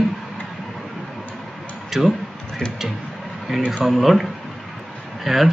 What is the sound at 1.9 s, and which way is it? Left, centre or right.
Speech, centre.